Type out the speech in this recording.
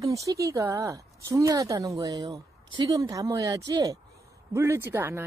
지금 시기가 중요하다는 거예요. 지금 담아야지 물르지가 않아요.